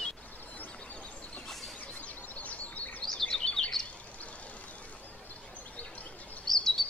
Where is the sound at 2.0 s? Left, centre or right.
Left.